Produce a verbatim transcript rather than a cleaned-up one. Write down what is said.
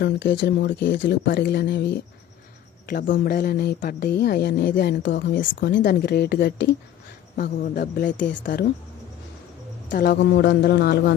రెండు కేజీలు మూడు కేజీలు పరిగెలు అనేవి ఇట్లా బొమ్మడాలు అనేవి పడ్డాయి. అవి అనేది ఆయన తూకం వేసుకొని దానికి రేటు కట్టి మాకు డబ్బులు అయితే ఇస్తారు. తలా ఒక మూడు వందలు నాలుగు వందలు.